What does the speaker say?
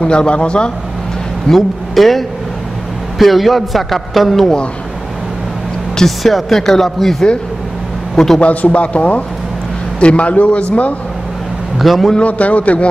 Kounye a l pa konsa. Nou, e peryòd sa k ap tann nou an, ki sèten ke l ap rive, kote w pral sou baton an, e malerezman, granmoun lontan yo te gon.